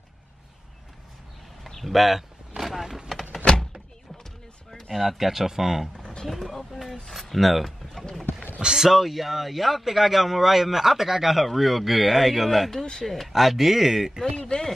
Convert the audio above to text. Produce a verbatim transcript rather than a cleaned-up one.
Bye. Bye. Can you open this first? And I got your phone. Can you open this? No. So y'all, y'all think I got Mariah, man? I think I got her real good. I ain't gonna lie. Do shit. I did. No, you didn't.